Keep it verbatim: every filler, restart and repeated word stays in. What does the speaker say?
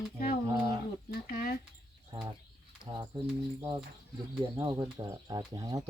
มีเข้ามีหลุดนะคะ ถ้าถ้าเพิ่นบ่เบียดเบียนเฮาเพิ่นก็อาจจะให้เฮา